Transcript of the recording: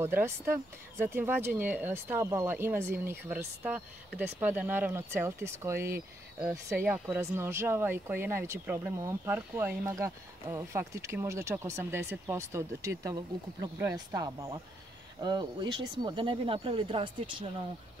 Odrasta, zatim vađenje stabala invazivnih vrsta, gde spada naravno celtis koji se jako razmnožava i koji je najveći problem u ovom parku, a ima ga faktički možda čak 80% od čitavog ukupnog broja stabala. Išli smo da ne bi napravili drastičnu